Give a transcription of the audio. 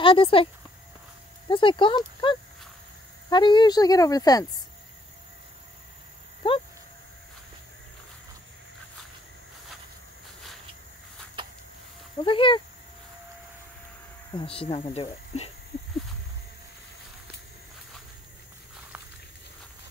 This way. This way. Go home. Come on. How do you usually get over the fence? Come on. Over here. Oh, she's not going to do it.